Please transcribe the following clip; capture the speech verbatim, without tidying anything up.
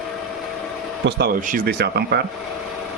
Поставив шістдесят ампер.